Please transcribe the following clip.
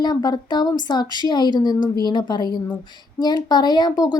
ഭർത്താവും സാക്ഷിയായിരുന്നെന്നും വീണ പറയുന്നു. ഞാൻ പറയാൻ പോകുന്ന.